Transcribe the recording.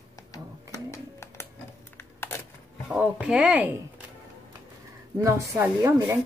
Ok. Ok. Nos salió, miren.